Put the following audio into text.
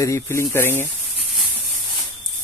Refilling करेंगे।